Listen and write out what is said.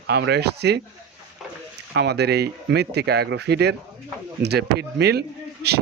আমরা এসেছি আমাদের এই মৃত্তিকা অ্যাগ্রোফিডের যে ফিড মিল।